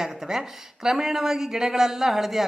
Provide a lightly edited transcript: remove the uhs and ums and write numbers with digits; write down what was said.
ಆಗುತ್ತವೆ. ಕ್ರಮೇಣವಾಗಿ ಗಿಡಗಳೆಲ್ಲ ಹಳದಿ.